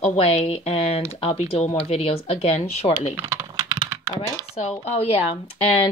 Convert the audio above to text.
away, and I'll be doing more videos again shortly. All right, so, oh yeah, and